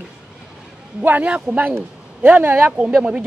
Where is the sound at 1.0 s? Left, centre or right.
Right.